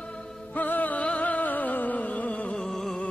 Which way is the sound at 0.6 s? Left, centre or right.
Left.